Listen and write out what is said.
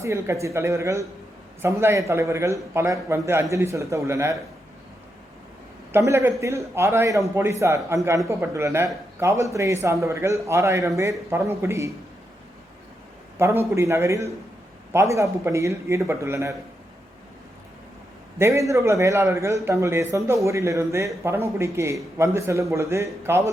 அரசியல் கட்சி தலைவர்கள், சமுதாய தலைவர்கள் பலர் வந்து அஞ்சலி செலுத்த உள்ளனர். தமிழகத்தில் 6000 போலீசார் அங்கு அனுப்பப்பட்டுள்ளனர். காவல்துறையை சார்ந்தவர்கள் 6000 பேர் பரமக்குடி நகரில் பாதுகாப்பு பணியில் ஈடுபட்டுள்ளனர். தேவேந்திரகுல வேளாளர்கள் தங்களுடைய சொந்த ஊரிலிருந்து பரமக்குடிக்கு வந்து செல்லும் பொழுது காவல்